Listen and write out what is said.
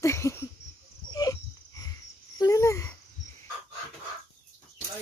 Hala na.